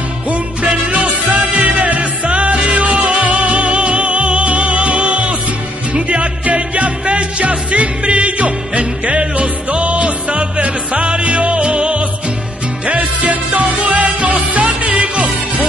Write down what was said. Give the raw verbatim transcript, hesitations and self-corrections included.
Cumplen los aniversarios de aquella fecha sin brillo en que los dos adversarios, que siendo buenos amigos.